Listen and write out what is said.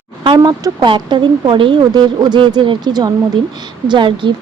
আর মাত্র কয়েকটা দিন পরেই ওদের ওজের আর কি জন্মদিন, যার গিফট।